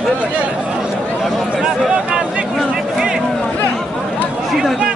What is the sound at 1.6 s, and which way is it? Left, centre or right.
Speech, centre.